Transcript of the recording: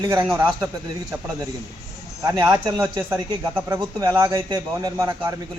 రంగం రాష్ట్ర ప్రతినిధికి చెప్పడం జరిగింది. కానీ ఆచరణ వచ్చేసరికి గత ప్రభుత్వం ఎలాగైతే భవన నిర్మాణ కార్మికులు